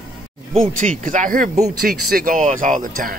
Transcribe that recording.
Boutique, because I hear boutique cigars all the time.